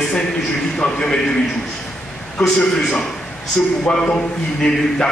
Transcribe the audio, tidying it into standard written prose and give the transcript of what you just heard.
5 et jeudi 31 mai 2012. Que ce faisant, ce pouvoir tombe inéluctablement.